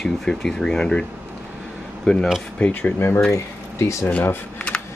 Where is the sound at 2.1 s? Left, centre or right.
Centre.